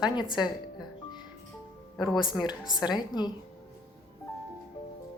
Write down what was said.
Це розмір середній.